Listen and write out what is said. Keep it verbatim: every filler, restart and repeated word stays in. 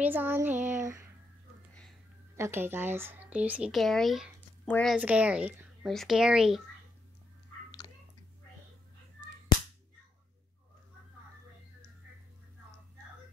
Gary's on here. Okay, guys. Do you see Gary? Where is Gary? Where's Gary?